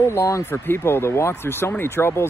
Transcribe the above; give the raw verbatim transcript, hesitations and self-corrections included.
Long for people to walk through so many troubles.